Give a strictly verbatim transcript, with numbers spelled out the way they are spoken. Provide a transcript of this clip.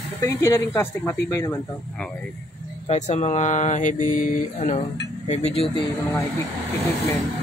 Ito yung engineering plastic, matibay naman to. Okay. Kahit sa mga heavy, ano, heavy duty, mga equi- equipment.